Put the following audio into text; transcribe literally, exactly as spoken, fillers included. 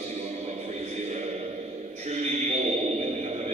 One point three zero. Trudy Ball.